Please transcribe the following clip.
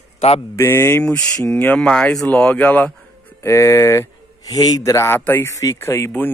Tá bem murchinha, mas logo ela reidrata e fica aí bonita.